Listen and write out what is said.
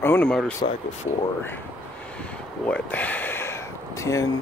Owned a motorcycle for, what, 10,